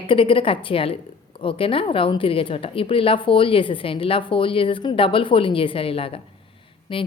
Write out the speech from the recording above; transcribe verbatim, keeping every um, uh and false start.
Neck దగ్గర cut చేయాలి, ఓకేనా? రౌండ్ తిరిగే చోట. ఇప్పుడు ఇలా ఫోల్డ్ చేసేసేయండి. ఇలా ఫోల్డ్ చేసేసుకుని డబల్ ఫోల్డింగ్ చేసేయాలి ఇలాగా. నేను.